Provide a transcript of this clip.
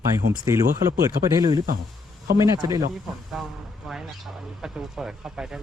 ไปโฮมสเตย์หรือว่าเขาเราเปิดเข้าไปได้เลยหรือเปล่า เขาไม่น่าจะได้ล็อก ที่ผมจองไว้นะครับ อันนี้ประตูเปิดเข้าไปได้